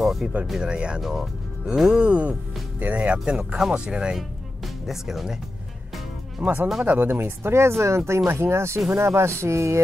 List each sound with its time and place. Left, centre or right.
0.0 s music: centre
0.6 s speech: centre
1.0 s speech: centre
1.9 s speech: right
3.3 s speech: centre
3.7 s speech: right
4.8 s speech: centre
6.4 s speech: right
7.0 s speech: right